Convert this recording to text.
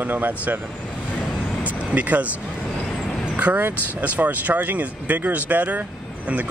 Nomad 7. Because current, as far as charging, is bigger is better, and the